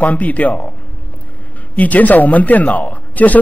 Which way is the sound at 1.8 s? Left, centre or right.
Left.